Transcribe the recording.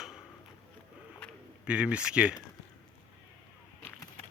Biri miski.